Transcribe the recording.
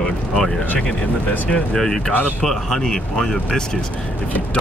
Oh yeah. Chicken in the biscuit? Yeah, you got to put honey on your biscuits. If you